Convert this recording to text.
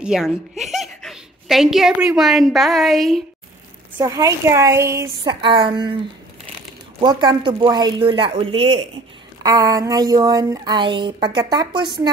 Young. Thank you, everyone. Bye! So, hi guys! Welcome to Buhay Lola uli. Ngayon ay pagkatapos na